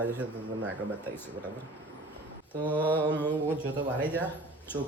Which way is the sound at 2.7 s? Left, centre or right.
Centre.